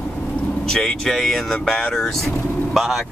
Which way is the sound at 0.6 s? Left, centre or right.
Centre.